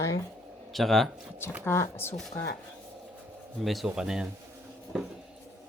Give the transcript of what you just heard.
Tsaka? At saka suka. May suka na yan.